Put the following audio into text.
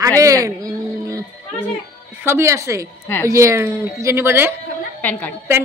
আরে সবই আছে। হ্যাঁ। ওই যে কি জানি বলে, PAN card. Pan.